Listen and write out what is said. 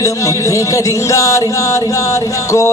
മുമ്പേ കരിങ്കാറി.